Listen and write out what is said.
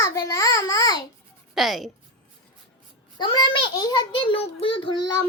হবে না আমায়। তাই? তোমরা আমি এই হাত দিয়ে নখগুলো ধরলাম।